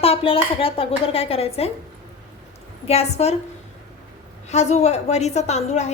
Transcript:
आता आपल्याला सगळ्यात अगोदर काय करायचं आहे, गॅसवर हा जो वरीचा तांदूळ आहे.